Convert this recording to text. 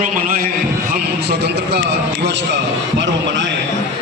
मनाएं हम स्वतंत्रता दिवस का पर्व मनाएं।